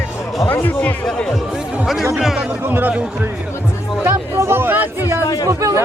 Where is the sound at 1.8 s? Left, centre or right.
Centre.